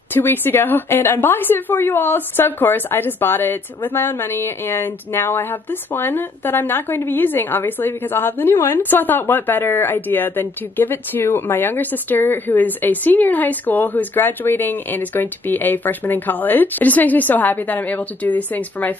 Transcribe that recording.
2 weeks ago and unbox it for you all. So of course I just bought it with my own money, and now I have this one that I'm not going to be using, obviously, because I'll have the new one. So I thought what better idea than to give it to my younger sister, who is a senior in high school, who is graduating and is going to be a freshman in college. It just makes me so happy that I'm able to do these things for my